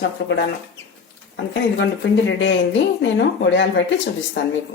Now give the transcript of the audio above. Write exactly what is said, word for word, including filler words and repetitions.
కూడాను. అందుకని ఇదిగోండి, పిండి రెడీ అయింది. నేను వడియాలు పెట్టి చూపిస్తాను మీకు.